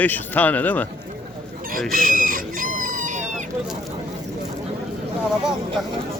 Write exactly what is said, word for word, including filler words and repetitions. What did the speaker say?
beş yüz tane değil mi? beş yüz.